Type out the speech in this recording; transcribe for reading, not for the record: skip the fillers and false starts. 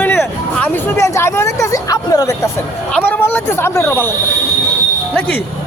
আমি ছবি আনছি, আমিও দেখতেছি, আপনারাও দেখতেছেন, আমারও ভালো লাগতেছে, আপনারও ভালো লাগতেছে নাকি?